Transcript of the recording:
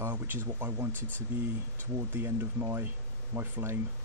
which is what I wanted to be toward the end of my flame.